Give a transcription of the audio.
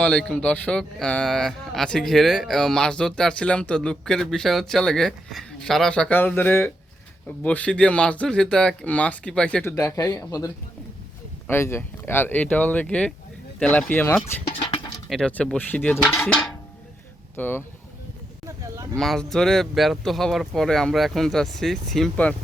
আলাইকুম দর্শক, আছি ঘেরে মাছ ধরতে আসছিলাম। তো দুঃখের বিষয় হচ্ছে লাগে সারা সকাল ধরে বড়শি দিয়ে মাছ ধরছি, তা মাছ কি পাইছি একটু দেখাই আপনাদের। এই যে, আর এটা হলো গিয়ে তেলাপিয়া মাছ, এটা হচ্ছে বড়শি দিয়ে ধরছি। তো মাছ ধরে ব্যর্থ হওয়ার পরে আমরা এখন যাচ্ছি সিম।